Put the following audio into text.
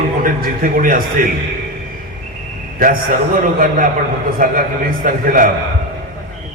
कुठे जिथे कोणी असतील त्या सर्व लोकांना आपण फक्त सांगा की 20 तारखेला.